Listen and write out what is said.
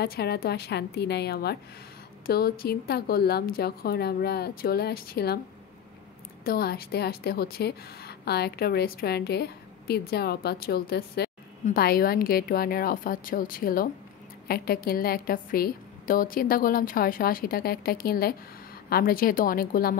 ছাড়া তো আর শান্তি নাই আমার। তো চিন্তা করলাম যখন আমরা চলে আসছিলাম, তো আসতে আসতে হচ্ছে একটা রেস্টুরেন্টে পিৎজা অফার চলতেছে, by one get ওয়ানের অফার চলছিল, একটা কিনলে একটা ফ্রি। তো চিন্তা করলাম 680 টাকা একটা কিনলে, আমরা যেহেতু অনেকগুলা।